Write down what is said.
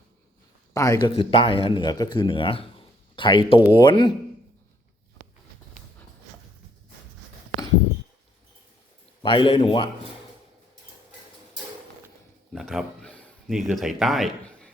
ใต้ก็คือใต้ฮะเหนือก็คือเหนือ ไข่ตุ๋น ไปเลยหนูอะนะครับ นี่คือไข่ใต้